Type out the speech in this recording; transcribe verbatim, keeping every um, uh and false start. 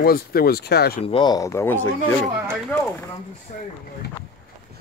Was there was cash involved. I wasn't Oh, no, giving. I, I know, but I'm just saying, like.